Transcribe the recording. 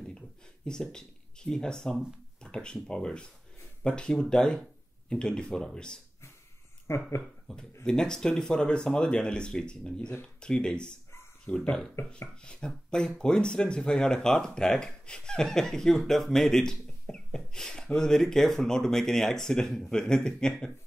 He said he has some protection powers, but he would die in 24 hours. Okay. The next 24 hours, some other journalist reached him and he said 3 days he would die. By a coincidence, if I had a heart attack, he would have made it. I was very careful not to make any accident or anything.